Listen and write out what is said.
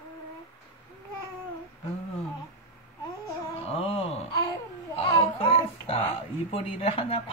그랬어. 이불이를 하나.